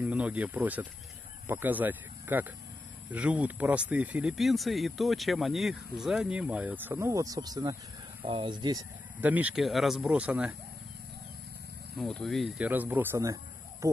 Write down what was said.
Многие просят показать, как живут простые филиппинцы и то, чем они занимаются. Ну вот, собственно, здесь домишки разбросаны. Ну вот, вы видите, разбросаны по